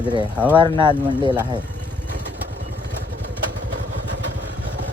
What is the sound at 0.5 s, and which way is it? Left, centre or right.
Speech, centre.